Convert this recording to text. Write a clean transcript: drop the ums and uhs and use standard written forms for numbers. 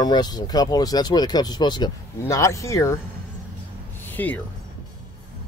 Armrest with some cup holders. So that's where the cups are supposed to go. Not here, here.